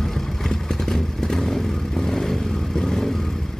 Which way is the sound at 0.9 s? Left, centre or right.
Centre.